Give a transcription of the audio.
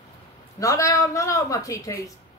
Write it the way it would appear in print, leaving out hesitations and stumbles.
Not all my TTs.